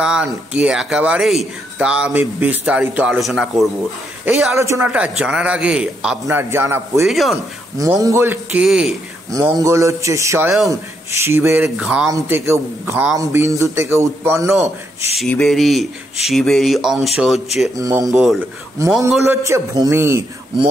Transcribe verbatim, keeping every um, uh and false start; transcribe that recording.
কি একেবারেই, তা আমি বিস্তারিত আলোচনা করব। এই আলোচনাটা জানার আগে আপনার জানা প্রয়োজন মঙ্গল কে। মঙ্গল হচ্ছে স্বয়ং শিবের ঘাম থেকে, ঘাম বিন্দু থেকে উৎপন্ন শিবেরই শিবেরই অংশ হচ্ছে মঙ্গল। মঙ্গল হচ্ছে ভূমি।